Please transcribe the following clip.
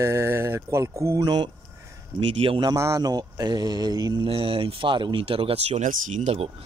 Qualcuno mi dia una mano in fare un'interrogazione al sindaco.